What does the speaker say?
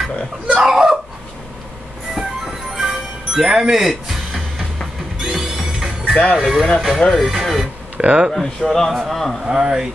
No! Damn it! Sadly, we're gonna have to hurry too. Yep. We're running short on time. All right.